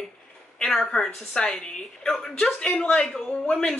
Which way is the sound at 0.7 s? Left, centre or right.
Centre.